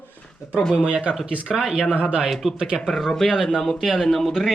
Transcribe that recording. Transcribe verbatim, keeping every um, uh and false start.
Пробуємо, яка тут іскра. Я нагадаю, тут таке переробили, намутили, намудрили.